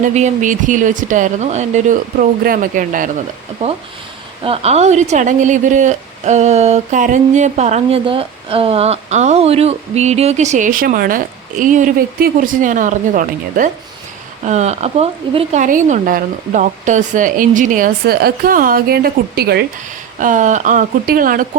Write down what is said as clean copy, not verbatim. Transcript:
മാനവീയം വീഥിയിൽ വെച്ചിട്ടായിരുന്നു അതിന്റെ ഒരു പ്രോഗ്രാമൊക്കെ ഉണ്ടായിരുന്നത്. അപ്പോൾ ആ ഒരു ചടങ്ങിൽ ഇവർ കരഞ്ഞ് പറഞ്ഞത് ആ ഒരു വീഡിയോയ്ക്ക് ശേഷമാണ് ഈ ഒരു വ്യക്തിയെക്കുറിച്ച് ഞാൻ അറിഞ്ഞു തുടങ്ങിയത്. അപ്പോൾ ഇവർ കരയുന്നുണ്ടായിരുന്നു. ഡോക്ടേഴ്സ്, എൻജിനീയേഴ്സ് ഒക്കെ ആകേണ്ട കുട്ടികളാണ്.